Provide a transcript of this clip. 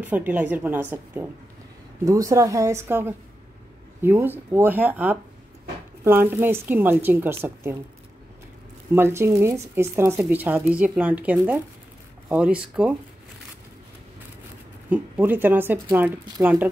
Fertiliser बना सकते हो। दूसरा है इसका यूज़, वो है आप प्लांट में इसकी मल्चिंग कर सकते हो। मल्चिंग मीन्स इस तरह से बिछा दीजिए प्लांट के अंदर और इसको पूरी तरह से प्लांटर।